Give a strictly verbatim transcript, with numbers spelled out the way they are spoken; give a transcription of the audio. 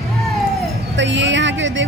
तो ये यहाँ के देख।